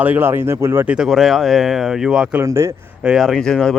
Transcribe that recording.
ആളുകൾ അറിയുന്നത് പുൽവെട്ടത്തെ കുറേ യുവാക്കളുണ്ട് ഇറങ്ങി.